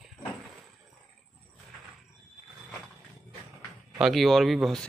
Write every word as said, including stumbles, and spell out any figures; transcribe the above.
बाकी और भी बहुत से।